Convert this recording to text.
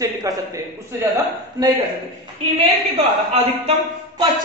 Send कर सकते हैं, उससे ज्यादा नहीं कर सकते। ईमेल के द्वारा अधिकतम 25